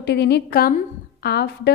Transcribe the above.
ಕೊಟ್ಟಿದ್ದೀನಿ, come after.